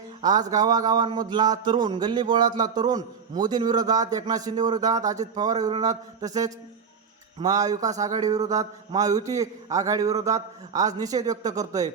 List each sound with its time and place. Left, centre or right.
0.2 s speech: centre